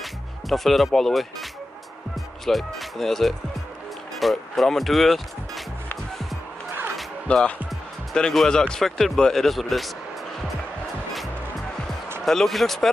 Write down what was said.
Don't fill it up all the way. Just like, I think that's it. Alright, what I'm gonna do is, nah, didn't go as I expected, but it is what it is. That lowkey looks better.